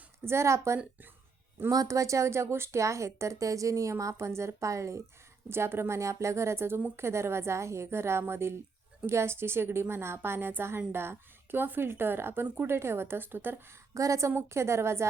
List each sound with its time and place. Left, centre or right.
0.3 s a woman's voice: right
1.7 s a woman's voice: right
5.5 s a woman's voice: right
13.9 s a woman's voice: right